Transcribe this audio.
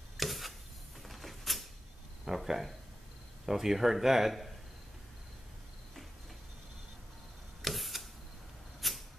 Okay, so if you heard that,